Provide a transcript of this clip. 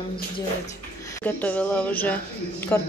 Сделать. Готовила уже картофель.